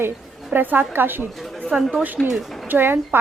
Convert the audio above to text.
Prasad Kashid, Santosh Nil, Jayant.